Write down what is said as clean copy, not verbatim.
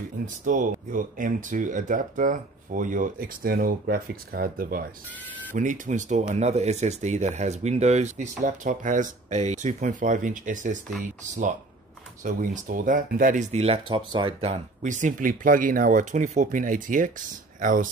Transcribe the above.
Install your M2 adapter for your external graphics card device. We need to install another SSD that has Windows. This laptop has a 2.5-inch SSD slot. So we install that, and that is the laptop side done. We simply plug in our 24-pin ATX, our